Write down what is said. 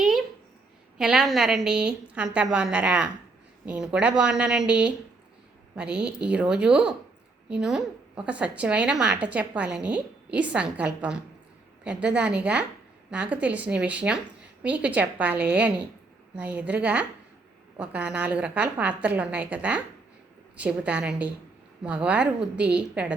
ఎలా ఉన్నారండి? అంతా బాగున్నారా? నేను కూడా బాగున్నానండి. మరి ఈరోజు నేను ఒక సత్యమైన మాట చెప్పాలని ఈ సంకల్పం. పెద్దదానిగా నాకు తెలిసిన విషయం మీకు చెప్పాలి అని. నా ఎదురుగా ఒక 4 రకాల పాత్రలు ఉన్నాయి కదా, చెబుతానండి. మగవారు బుద్ధి.